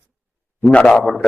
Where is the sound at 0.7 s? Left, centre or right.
Centre.